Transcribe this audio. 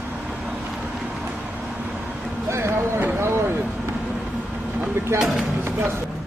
Hey, how are you? How are you? I'm the captain of this vessel.